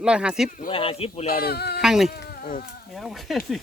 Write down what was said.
150 150 พู้นแล้วนี่ ฮังนี่ เออ